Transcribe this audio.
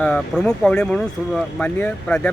प्रमुख पाहुणे म्हणून माननीय प्राध्यापक.